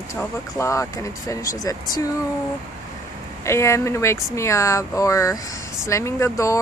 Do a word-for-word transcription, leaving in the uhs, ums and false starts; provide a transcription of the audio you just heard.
twelve o'clock and it finishes at two A M and wakes me up, or slamming the door.